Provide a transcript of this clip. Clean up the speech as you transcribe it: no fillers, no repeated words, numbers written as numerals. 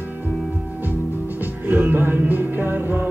Jotain mikä.